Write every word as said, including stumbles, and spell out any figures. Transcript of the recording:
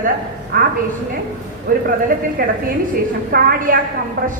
ആ പേഷ്യന്റിനെ ഒരു പ്രതലത്തിൽ കിടത്തിയതിന് ശേഷം കാർഡിയാക് കംപ്രഷൻ.